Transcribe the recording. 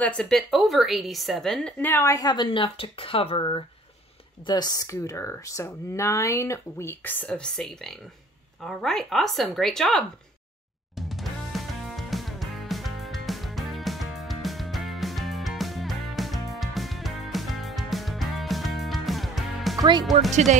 That's a bit over 87. Now I have enough to cover the scooter. So 9 weeks of saving. All right, awesome. Great job. Great work today,